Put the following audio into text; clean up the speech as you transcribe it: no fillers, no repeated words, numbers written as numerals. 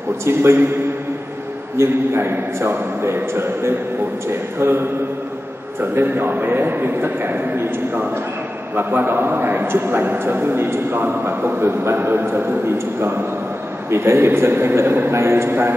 Một chiến binh, nhưng Ngài chọn để trở nên một trẻ thơ, trở nên nhỏ bé như tất cả thiếu nhi chúng con. Và qua đó Ngài chúc lành cho thiếu nhi chúng con và không ngừng ban ơn cho thiếu nhi chúng con. Vì thế hiệp dâng thánh lễ hôm nay chúng ta.